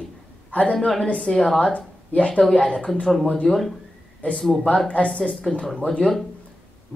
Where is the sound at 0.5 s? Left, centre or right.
Left.